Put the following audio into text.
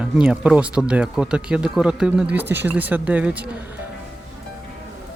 Ні, просто деко таке декоративне 269.